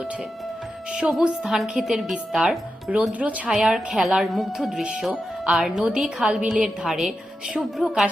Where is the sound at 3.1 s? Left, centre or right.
Right.